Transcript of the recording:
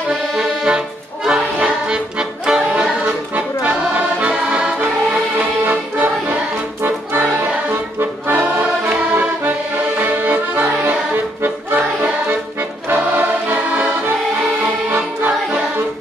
(no speech)